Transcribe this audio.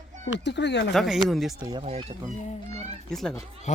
कुठं तिकडे गेला? तो काय इथून दिसतोय या बाई याच्यातून दिसला का?